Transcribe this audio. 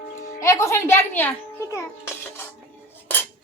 এই কোথায় ব্যাগ নিয়ে আয়।